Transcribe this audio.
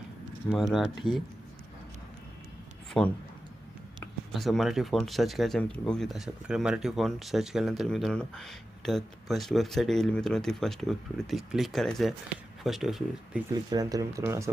Marathi font, असं Marathi font search करायचं आहे मित्रांनो. बघू शकता, अशा प्रकारे मराठी फॉन्ट सर्च केल्यानंतर मित्रांनो, इथं फर्स्ट वेबसाईट येईल मित्रांनो. ती फर्स्ट वेबसाईटवरती क्लिक करायचं आहे. फर्स्ट वेबसाईटवरती क्लिक केल्यानंतर मित्रांनो, असं.